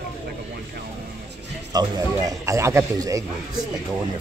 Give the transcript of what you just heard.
Like a 1 pound one, which is 16. Oh, yeah. I got those egg weights that go in your